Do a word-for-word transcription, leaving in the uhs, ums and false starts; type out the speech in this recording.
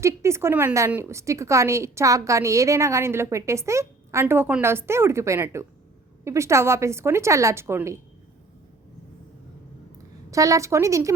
Stick తీసుకొని మనం దాన్ని స్టిక్ కానీ చాక్ కానీ ఏదైనా కానీ ఇందులో పెట్టేస్తే అంటుకోకుండా వస్తే ఉడికిపోయినట్టు. ఇప్పుడు స్టవ్ ఆపేసుకొని చల్లార్చుకోండి. చల్లార్చుకొని దీనికి.